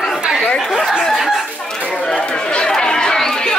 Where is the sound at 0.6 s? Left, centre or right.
Centre.